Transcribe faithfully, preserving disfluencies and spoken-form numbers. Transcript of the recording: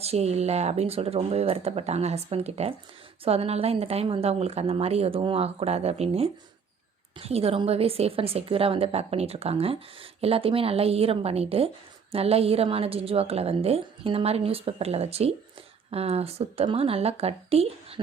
இல்லை அப்படின்னு சொல்லிட்டு ரொம்பவே வருத்தப்பட்டாங்க ஹஸ்பண்ட் கிட்ட. ஸோ அதனால தான் இந்த டைம் வந்து அவங்களுக்கு அந்த மாதிரி எதுவும் ஆகக்கூடாது அப்படின்னு இதை ரொம்பவே சேஃப் அண்ட் செக்யூராக வந்து பேக் பண்ணிகிட்ருக்காங்க. எல்லாத்தையுமே நல்லா ஈரம் பண்ணிவிட்டு நல்லா ஈரமான ஜிஞ்சுவாக்களை வந்து இந்த மாதிரி நியூஸ் பேப்பரில் வச்சு சுத்தமாக நல்லா கட்டி.